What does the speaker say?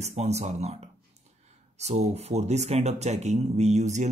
Response or not. So for this kind of checking, we usually